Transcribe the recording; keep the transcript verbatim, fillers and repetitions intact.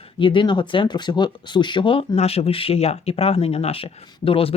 Єдиного центру всього сущого, наше вище я і прагнення наше до розвитку.